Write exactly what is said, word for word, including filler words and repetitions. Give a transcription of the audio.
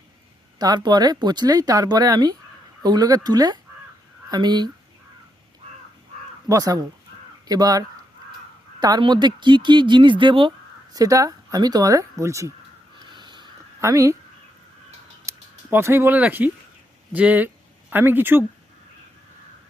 তারপরে পচলেই তারপরে আমি ওগুলোকে তুলে আমি বসাবো। এবার তার মধ্যে কি কি জিনিস দেব সেটা আমি তোমাদের বলছি। আমি প্রথমেই বলে রাখি যে আমি কিছু।